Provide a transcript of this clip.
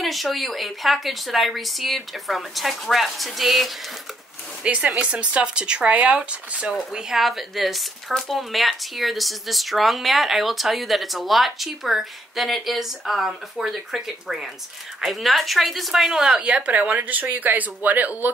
Going to show you a package that I received from TeckWrap today. They sent me some stuff to try out. So we have this purple mat here. This is the strong mat. I will tell you that it's a lot cheaper than it is for the Cricut brands. I've not tried this vinyl out yet, but I wanted to show you guys what it looks